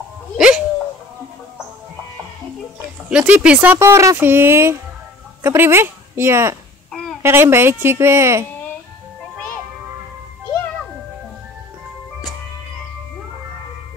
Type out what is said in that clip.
Ih. Lutfi bisa apa ora, Vi? Kepriwe? Iya. Kayak Mbak Egi kowe.